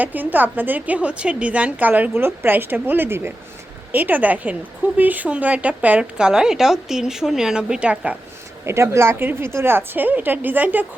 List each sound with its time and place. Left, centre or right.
0.0 s a woman's voice: right
8.6 s speech: right